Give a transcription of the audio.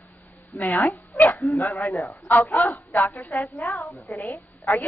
May I? Yeah. Not right now. Okay. Doctor says no. Denise, are you